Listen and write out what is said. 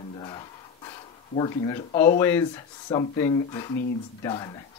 And working. There's always something that needs done.